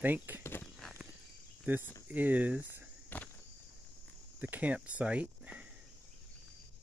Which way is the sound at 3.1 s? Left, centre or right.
Left.